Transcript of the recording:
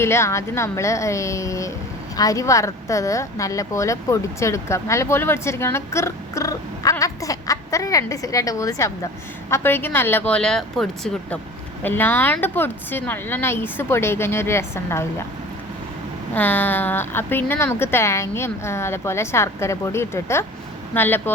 ആദ്യം നമ്മൾ അരി വറുത്തത് നല്ലപോലെ പൊടിച്ചെടുക്കുക. നല്ലപോലെ പൊടിച്ചെടുക്കണം, കിർ കിർ അങ്ങനത്തെ അത്ര രണ്ട് മൂന്ന് ശബ്ദം. അപ്പോഴേക്കും നല്ലപോലെ പൊടിച്ച് കിട്ടും. വല്ലാണ്ട് പൊടിച്ച് നല്ല നൈസ് പൊടിയായി കഴിഞ്ഞാൽ ഒരു രസം ഉണ്ടാവില്ല. പിന്നെ നമുക്ക് തേങ്ങയും അതേപോലെ ശർക്കര പൊടി ഇട്ടിട്ട് നല്ലപോലെ.